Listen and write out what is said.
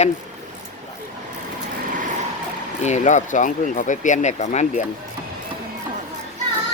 ยน นี่รอบสองเพิ่งเขาไปเปลี่ยนได้ประมาณเดือน